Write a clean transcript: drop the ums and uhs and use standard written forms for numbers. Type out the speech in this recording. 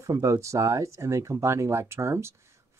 From both sides, and then combining like terms,